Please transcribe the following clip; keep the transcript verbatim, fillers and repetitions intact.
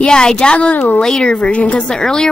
Yeah, I downloaded the later version because the earlier